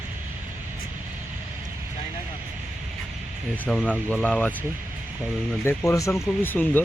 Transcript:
এইসব না গোলাপ আছে, ডেকোরেশন খুবই সুন্দর।